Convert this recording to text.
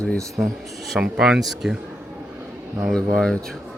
Звісно, шампанське наливають.